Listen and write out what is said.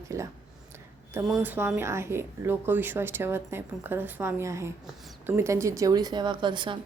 केला. तर मग स्वामी आहे. लोक विश्वास ठेवत नाही, पण खरंच स्वामी आहे. तुम्ही त्यांची जेवढी सेवा करसाल.